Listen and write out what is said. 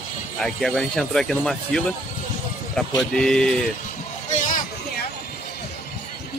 Aqui agora a gente entrou aqui numa fila para poder.